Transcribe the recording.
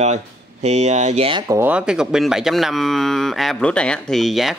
Rồi thì giá của cái cục pin 7.5 A Plus này á, thì giá.